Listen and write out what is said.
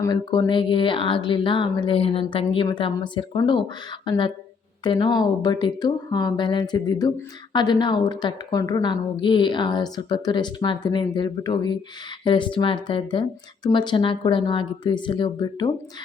ಆಮೇಲೆ ಕೊನೆಗೆ ಆಗಲಿಲ್ಲ. ಆಮೇಲೆ ನನ್ನ ತಂಗಿ ಮತ್ತು ಅಮ್ಮ ಸೇರಿಕೊಂಡು ಒಂದು ಹತ್ತೇನೋ ಒಬ್ಬಟ್ಟಿತ್ತು ಬ್ಯಾಲೆನ್ಸ್ ಇದ್ದಿದ್ದು, ಅದನ್ನು ಅವ್ರು ತಟ್ಕೊಂಡ್ರು. ನಾನು ಹೋಗಿ ಸ್ವಲ್ಪ ಹೊತ್ತು ರೆಸ್ಟ್ ಮಾಡ್ತೀನಿ ಅಂತ ಹೇಳ್ಬಿಟ್ಟು ಹೋಗಿ ರೆಸ್ಟ್ ಮಾಡ್ತಾಯಿದ್ದೆ. ತುಂಬ ಚೆನ್ನಾಗಿ ಕೂಡ ಆಗಿತ್ತು ಈ ಸಲ ಒಬ್ಬಟ್ಟು.